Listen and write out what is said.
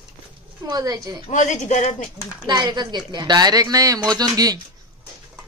मोजायचे नाही. मोजायची गरज नाही. डायरेक्टच घेतले. डायरेक्ट नाही, मोजून घे.